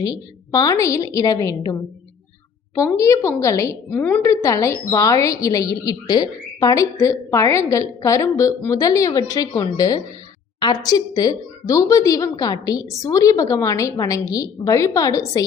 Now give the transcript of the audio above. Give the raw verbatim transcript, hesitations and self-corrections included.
பானையில் இட வேண்டும். பொங்கிய பொங்கலை மூன்று தலை வாழை இலையில் இட்டு படைத்து பழங்கள், கரும்பு முதலியவற்றை கொண்டு அர்ச்சித்து தூபதீபம் காட்டி சூரிய பகவானை வணங்கி வழிபாடு செய்ய.